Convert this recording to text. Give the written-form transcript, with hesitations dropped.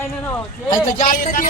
अरे तो जात.